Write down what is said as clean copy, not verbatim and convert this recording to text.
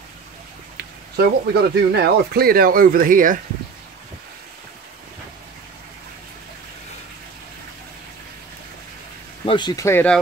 So what we've got to do now, I've cleared out over here. Mostly cleared out.